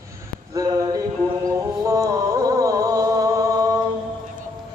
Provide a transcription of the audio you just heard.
ذلكم الله.